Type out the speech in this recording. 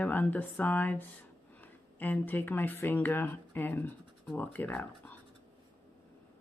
On the sides and take my finger and walk it out.